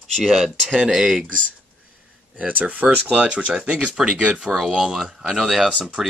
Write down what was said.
She had 10 eggs. And it's her first clutch, which I think is pretty good for a Woma. I know they have some pretty